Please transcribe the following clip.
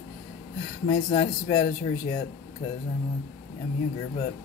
Mine's not as bad as hers yet, because I'm younger, but.